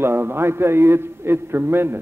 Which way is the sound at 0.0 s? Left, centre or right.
Right.